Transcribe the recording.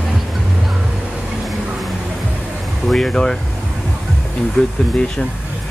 Rear door in good condition.